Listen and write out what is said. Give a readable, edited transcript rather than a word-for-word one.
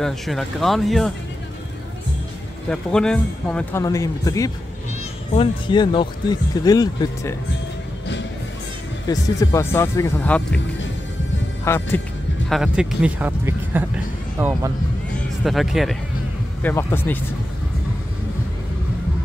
Ein schöner Kran hier. Der Brunnen, momentan noch nicht in Betrieb. Und hier noch die Grillhütte. Für süße Passats wegen von Hartwig. Hartig, Hartig, nicht Hartwig. Oh Mann, das ist der Verkehr. Wer macht das nicht?